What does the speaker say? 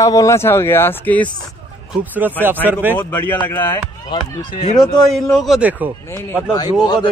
क्या बोलना चाहोगे आज के इस खूबसूरत से अवसर पे? बहुत बढ़िया लग रहा है, बहुत खुश है। हीरो तो इन लोगों को देखो, नहीं, मतलब ध्रुव को।